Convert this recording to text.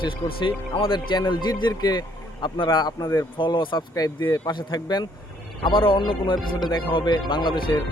শেষ করছি। আমাদের চ্যানেল জিরজিরকে আপনারা আপনাদের ফলো সাবস্ক্রাইব দিয়ে পাশে থাকবেন। আবারও অন্য কোনো এপিসোডে দেখা হবে বাংলাদেশের।